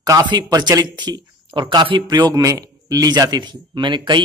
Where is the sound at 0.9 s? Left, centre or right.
Right.